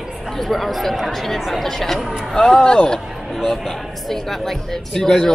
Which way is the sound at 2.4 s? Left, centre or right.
Centre.